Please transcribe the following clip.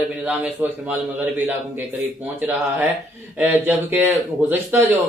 निज़ाम इस वक्त शुमाल मगरबी इलाकों के करीब पहुंच रहा है, जबकि गुज़श्ता जो।